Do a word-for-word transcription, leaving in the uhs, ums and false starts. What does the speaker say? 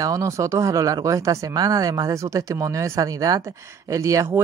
Nosotros a lo largo de esta semana, además de su testimonio de sanidad, el día jueves.